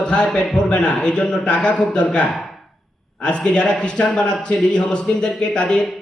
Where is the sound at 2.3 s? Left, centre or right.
Centre.